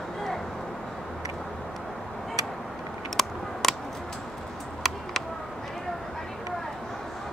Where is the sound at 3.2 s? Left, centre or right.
Centre.